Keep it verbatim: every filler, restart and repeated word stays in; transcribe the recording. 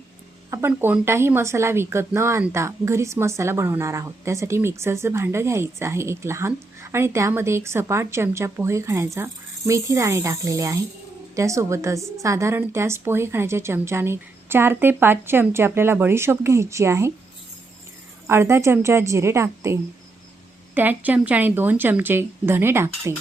आपण कोणताही मसाला विकत न आणता घरीच मसाला बनवणार आहोत. त्यासाठी मिक्सरचं भांडं घ्यायचं आहे एक लहान, आणि त्यामध्ये एक सपाट चमचा पोहे खाण्याचा मेथी दाणे टाकलेले आहे. त्यासोबतच साधारण त्याच पोहे खाण्याच्या चमच्याने चार ते पाच चमचे आपल्याला बडीशोप घ्यायची आहे. अर्धा चमचा जिरे टाकते, त्याच चमच्याने दोन चमचे धने टाकते.